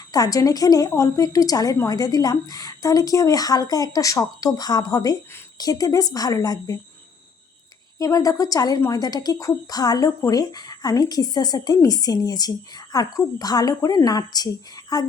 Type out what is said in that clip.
তার জন্য এখানে অল্প একটু চালের ময়দা দিলাম, তাহলে কী হবে, হালকা একটা শক্ত ভাব হবে, খেতে বেশ ভালো লাগবে। এবার দেখো চালের ময়দাটাকে খুব ভালো করে আমি খিসার সাথে মিশিয়ে নিয়েছি আর খুব ভালো করে নাড়ছি। আর